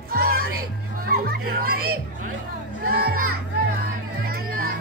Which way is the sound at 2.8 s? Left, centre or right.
Right.